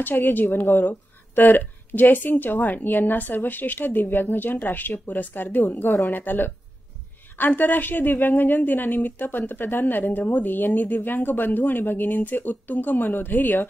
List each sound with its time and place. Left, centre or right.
0.0 s speech: left